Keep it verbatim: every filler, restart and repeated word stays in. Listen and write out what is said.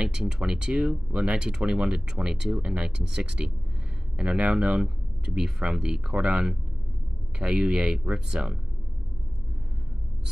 nineteen twenty-two, well, nineteen twenty-one to twenty-two, and nineteen sixty, and are now known to be from the Cordon Caulle Rift Zone.